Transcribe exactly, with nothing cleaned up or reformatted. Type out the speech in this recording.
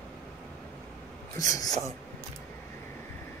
富士山。